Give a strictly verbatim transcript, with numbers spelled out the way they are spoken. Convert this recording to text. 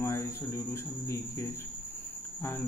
Noise due to some leakage, and.